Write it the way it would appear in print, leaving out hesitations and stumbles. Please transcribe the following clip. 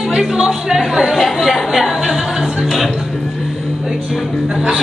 Du grand chef. Ok.